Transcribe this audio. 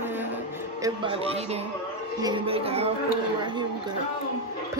Everybody eating. Me and Bae got our food right here. We got.